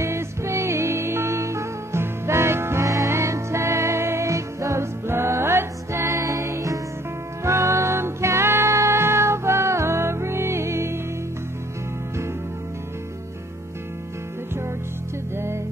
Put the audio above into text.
His feet. They can't take those blood stains from Calvary. The church today.